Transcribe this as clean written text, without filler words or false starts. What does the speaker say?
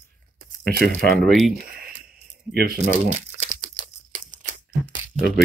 Let me see if I can find the bead. Get us another one. Those